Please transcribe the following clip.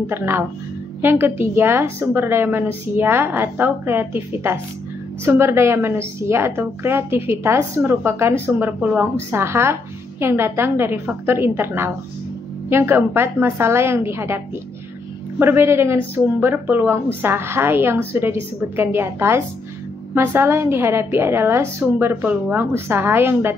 Internal. Yang ketiga, sumber daya manusia atau kreativitas. Sumber daya manusia atau kreativitas merupakan sumber peluang usaha yang datang dari faktor internal. Yang keempat, masalah yang dihadapi. Berbeda dengan sumber peluang usaha yang sudah disebutkan di atas, masalah yang dihadapi adalah sumber peluang usaha yang datang